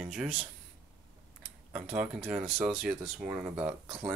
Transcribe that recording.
Rangers. I'm talking to an associate this morning about